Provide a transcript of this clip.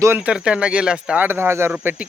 दोन तर त्यांना गेलं असतं 8-10 हजार रुपये.